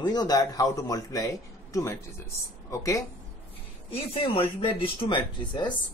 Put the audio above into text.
We know that how to multiply two matrices. Okay, if we multiply these two matrices,